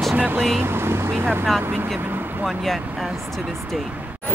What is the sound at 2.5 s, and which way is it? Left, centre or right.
Speech, centre.